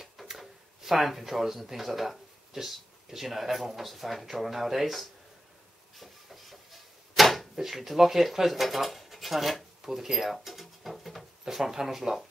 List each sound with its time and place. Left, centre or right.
0.0 s speech: centre
5.9 s drawer open or close: centre
11.4 s speech: centre